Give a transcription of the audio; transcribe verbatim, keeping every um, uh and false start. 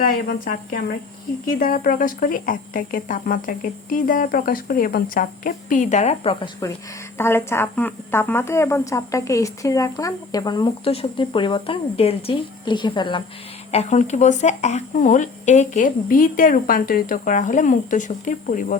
এবং চাপকে আমরা কি কি দ্বারা প্রকাশ করি? একটাকে তাপমাত্রাকে টি দ্বারা প্রকাশ করি এবং চাপকে পি দ্বারা প্রকাশ করি। তাহলে চাপ তাপমাত্রা এবং চাপটাকে স্থির রাখলাম এবং মুক্ত শক্তির পরিবর্তন ডেল জি লিখে ফেললাম। এখন কি বলছে? এক মোল এ কে বিতে রূপান্তরিত করা হলে মুক্ত শক্তির পরিবর্তন।